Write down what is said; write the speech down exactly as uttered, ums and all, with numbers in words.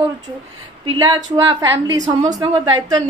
କରୁଛୁ, ପିଲା ଛୁଆ ଫ୍ୟାମିଲି ସମସ୍ତଙ୍କ ଦାୟିତ୍ୱ।